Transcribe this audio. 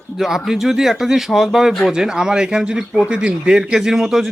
আপনি যদি একটা জিনিস সহজভাবে বোঝেন, আমার এখানে যদি প্রতিদিন 1.5 কেজির মতো।